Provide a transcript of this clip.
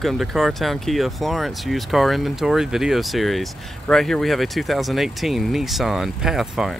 Welcome to Cartown Kia Florence Used Car Inventory Video Series. Right here we have a 2018 Nissan Pathfinder.